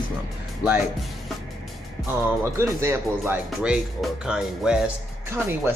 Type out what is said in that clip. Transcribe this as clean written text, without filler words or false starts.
From. Like, a good example is like Drake or Kanye West. Kanye West.